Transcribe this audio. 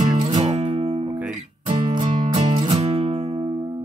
Up, okay.